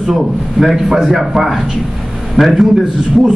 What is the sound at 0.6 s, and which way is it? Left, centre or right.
Speech, centre.